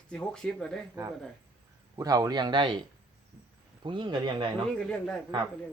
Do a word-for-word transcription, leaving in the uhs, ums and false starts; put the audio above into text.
สิหกสิบแล้วเด้ผมก็ได้ ผู้เฒ่าเลี้ยงได้ ผู้หญิงก็เลี้ยงได้เนาะ ผู้หญิงก็เลี้ยงได้ผู้หญิงก็เลี้ยง